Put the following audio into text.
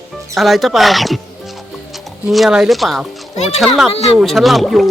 อะไรเจ้าเปา มีอะไรหรือเปล่า โอ้ฉันหลับอยู่ ฉันหลับอยู่